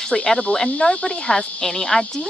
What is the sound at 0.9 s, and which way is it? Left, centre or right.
Speech, left.